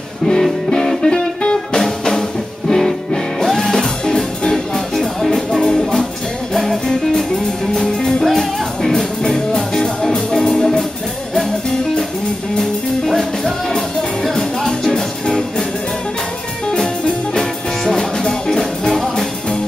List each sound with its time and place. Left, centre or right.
0.3 s music: centre
1.8 s music: centre
4.0 s music: centre
4.7 s music: centre
6.5 s music: centre
16.6 s music: centre